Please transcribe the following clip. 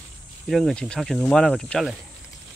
이런 건 지금 상추 너무 많아가 좀 잘라야 돼.